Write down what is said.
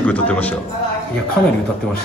歌ってました。いや、かなり歌ってました。